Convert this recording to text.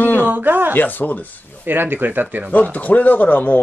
業がいや、そうですよ。選んでくれたっていうのが。だってこれだからもう。